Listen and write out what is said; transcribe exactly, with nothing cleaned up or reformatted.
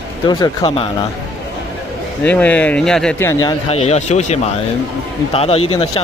都是客满了。因为人家这店家他也要休息嘛，达到一定的限。